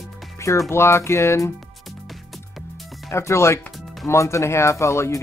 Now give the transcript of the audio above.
PureBlock in. After like a month and a half, I'll let you